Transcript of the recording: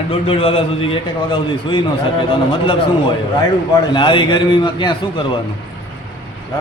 દોઢ દોઢ વાગ્યા સુધી, એક એક વાગ્યા સુધી સૂઈ ન શકે તો આનો મતલબ શું હોય? રાયડું પાડે. અને આવી ગરમીમાં ક્યાં શું કરવાનું?